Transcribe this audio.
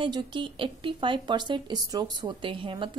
जो कि 85% स्ट्रोक्स होते हैं। मतलब।